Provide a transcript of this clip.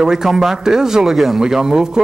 We come back to Israel again. We got to move quick.